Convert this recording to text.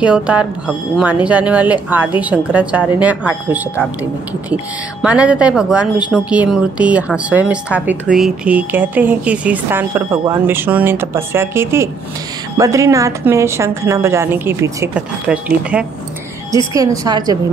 के अवतार माने जाने वाले आदि शंकराचार्य ने 8वीं शताब्दी में की थी। माना जाता है भगवान विष्णु की ये मूर्ति यहाँ स्वयं स्थापित हुई थी। कहते हैं कि इसी स्थान पर भगवान विष्णु ने तपस्या की थी। बद्रीनाथ में शंख न बजाने के पीछे कथा प्रचलित है, जिसके अनुसार जब